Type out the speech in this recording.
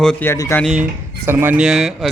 आहोत या ठिकाणी सन्माननीय.